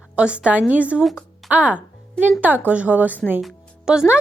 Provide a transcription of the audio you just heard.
Останній звук А. Він також голосний. Познач.